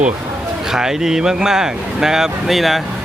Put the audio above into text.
ขายดีมากๆนะครับ นี่นะ